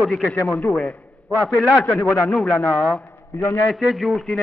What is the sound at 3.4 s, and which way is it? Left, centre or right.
Speech, left.